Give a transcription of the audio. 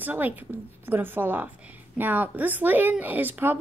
It's not like gonna fall off. Now, this Litten is probably